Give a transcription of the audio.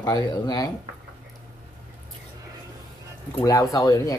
Coi ưỡn án. Cù lao sôi rồi đó nha.